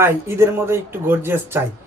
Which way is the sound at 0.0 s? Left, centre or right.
Centre.